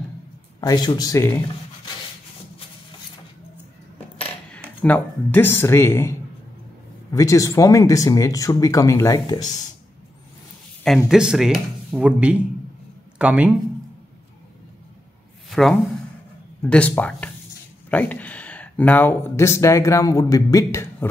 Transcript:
I should say, now this ray which is forming this image should be coming like this, and this ray would be coming from this part, right? Now this diagram would be bit